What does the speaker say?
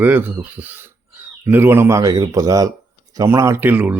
நிறுவனமாக இருப்பதால் தமிழ்நாட்டில் உள்ள.